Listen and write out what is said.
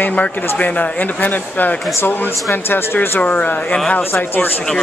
Main market has been independent consultants, pentesters, or in-house IT security.